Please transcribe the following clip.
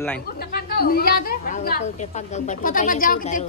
Line. मिल जाते। पता बच जाओ कितने।